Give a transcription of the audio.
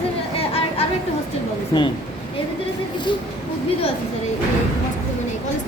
আর আরও একটা হোস্টেল পাবো স্যার। এর ভিতরে স্যার কিছু উদ্ভিদও আছে স্যার, এই হোস্টেল মানে কলেজ।